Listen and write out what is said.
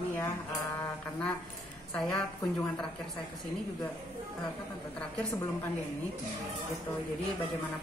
Ya, karena saya kunjungan terakhir saya ke sini juga kapan tuh? Terakhir sebelum pandemi gitu. Jadi bagaimana.